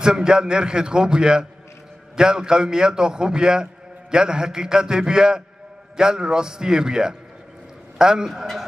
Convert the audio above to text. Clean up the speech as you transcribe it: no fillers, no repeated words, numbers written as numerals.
Tim gel nêrxê xwe bûye, gel qewmiyeta xwe bûye, gel heqîqetê bûye, gel rastiyê bûye. Em.